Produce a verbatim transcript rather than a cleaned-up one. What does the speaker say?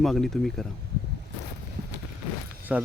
मागणी तुम्ही करा. साधारण.